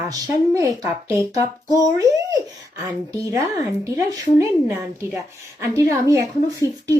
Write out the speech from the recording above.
Fashion makeup take up করি। আন্টিরা আন্টিরা শুনেন না, আন্টিরা আন্টিরা, আমি এখনো 50।